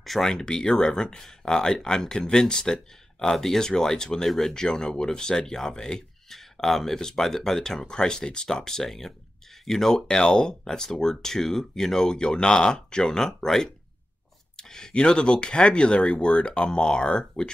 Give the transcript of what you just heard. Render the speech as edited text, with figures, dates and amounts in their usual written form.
Trying to be irreverent. I'm convinced that the Israelites, when they read Jonah, would have said Yahweh. It was by the time of Christ, they'd stop saying it. You know El, that's the word to. You know Yonah, Jonah, right? You know the vocabulary word Amar, which